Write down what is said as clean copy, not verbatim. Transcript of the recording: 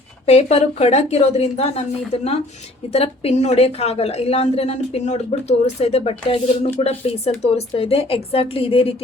Paper ಖಡಕ್ ಇರೋದ್ರಿಂದ ನಾನು ಇದನ್ನು ಈ ಥರ ಪಿನ್ ಹೊಡೆಯೋಕ್ಕಾಗಲ್ಲ. ಇಲ್ಲಾಂದರೆ ನಾನು ಪಿನ್ ಹೊಡೆದ್ಬಿಟ್ಟು ತೋರಿಸ್ತಾ ಇದ್ದೆ. ಬಟ್ಟೆ ಆಗಿದ್ರೂ ಕೂಡ ಪೀಸಲ್ಲಿ ತೋರಿಸ್ತಾ ಇದ್ದೆ. ಎಕ್ಸಾಕ್ಟ್ಲಿ ಇದೇ ರೀತಿ.